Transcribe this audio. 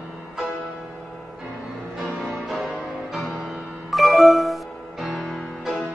(no speech)